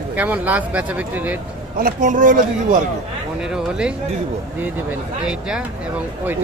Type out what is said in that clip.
কেমন লাস্ট বেচা বিক্রি রেট? মানে 15 হলে দিয়ে দিব আর কি। 15 হলেই দিয়ে দিব। দিয়ে দিবেন এইটা এবং ওইটা।